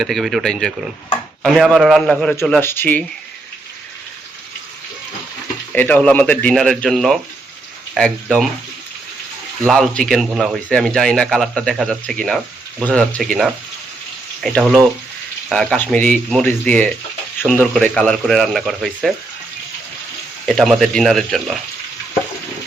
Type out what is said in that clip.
থেকে ভিডিওটা এনজয় করুন। আমি আবার রান্নাঘরে চলে আসছি। এটা হলো আমাদের ডিনারের জন্য একদম লাল চিকেন ভুনা হয়েছে। আমি জানি না কালারটা দেখা যাচ্ছে কিনা, বোঝা যাচ্ছে কিনা। এটা হলো কাশ্মীরি মরিচ দিয়ে সুন্দর করে কালার করে রান্না করা হয়েছে। এটা আমাদের ডিনারের জন্য।